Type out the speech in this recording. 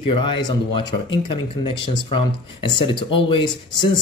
Your eyes on the watch for incoming connections prompt and set it to always, since